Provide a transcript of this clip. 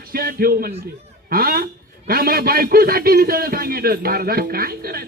लक्षात ठेवू म्हणते. हा, कारण मला बायकोसाठी मी सगळं सांगितलं. नारदा काय करायचं?